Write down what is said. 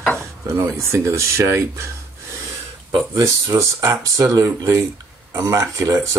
Don't know what you think of the shape, but this was absolutely immaculate.